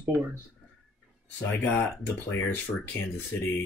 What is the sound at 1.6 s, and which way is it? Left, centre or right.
Speech, left.